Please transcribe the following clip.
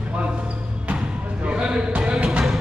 One. 300, 300.